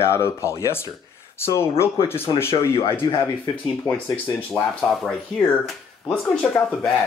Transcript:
Out of polyester. So real quick, just want to show you, I do have a 15.6 inch laptop right here. But let's go and check out the bag.